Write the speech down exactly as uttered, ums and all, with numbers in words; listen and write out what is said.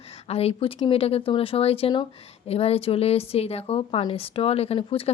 আর এই পুচকি মেয়েটাকে তোমরা সবাই চেনো। এবারে চলে এসছে এই দেখো পানের স্টল, এখানে ফুচকা।